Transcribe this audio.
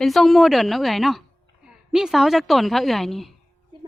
เป็นทรงโมเดิร์นเนาะเอื่อยเนาะ มีเสาจากต้นค่ะเอื่อยนี่